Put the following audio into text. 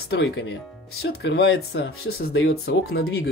Настройками. Все открывается, все создается, окна двигаются.